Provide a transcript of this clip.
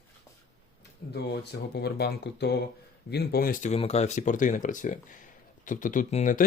До цього повербанку, то він повністю вимикає всі порти і не працює. Тобто тут не те,